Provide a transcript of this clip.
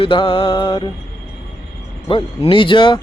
ધાર. બોલ નિજ.